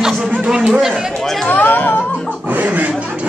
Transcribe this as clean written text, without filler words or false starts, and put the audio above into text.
Will be going where? Wait a minute.